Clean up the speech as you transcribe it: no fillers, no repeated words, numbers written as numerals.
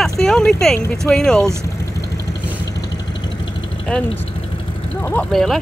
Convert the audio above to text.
That's the only thing between us. And not a lot really.